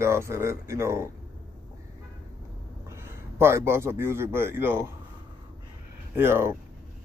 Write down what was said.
Know what I'm saying? That, you know, probably bust up music, but you know.